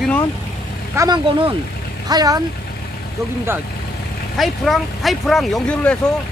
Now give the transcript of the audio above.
여기는 까만 거는 하얀 여기입니다. 파이프랑 연결을 해서.